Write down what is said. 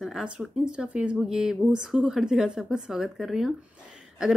Astro, Insta, Facebook, ये वो सो हर जगह से आपका स्वागत कर रही हूँ। अगर